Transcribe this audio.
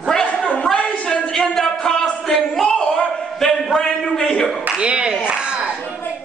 Restorations end up costing more than brand new vehicles. Yes.